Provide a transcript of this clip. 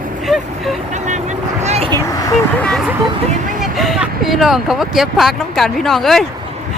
ฝรั่งมันบ่เคยเห็นฝรั่งเห็นมันยัง พี่น้องเขามาเก็บผักนำกันพี่น้องเอ้ย